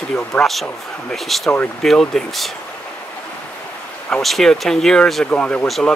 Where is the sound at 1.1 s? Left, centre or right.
Centre.